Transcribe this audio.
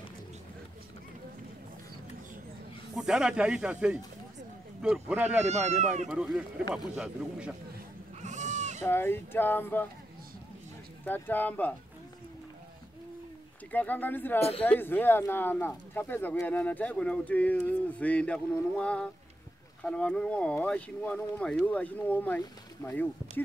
Kudhara taiita sei? Bhora riya remabhuzazi rekumusha. Taitamba, tatamba, tikakanganisirana taizoyanana. Tapedza kuyanana taigona kutozoenda kunonwa, kana vanonwa hwahwa vachinwa, vanonwa maheu vachinwawo maheu.